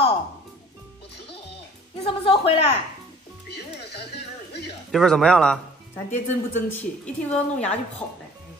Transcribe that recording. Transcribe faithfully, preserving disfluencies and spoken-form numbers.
我知道。你什么时候回来？一会儿三点钟回去。媳妇怎么样了？咱爹真不争气，一听说弄牙就跑了。哎。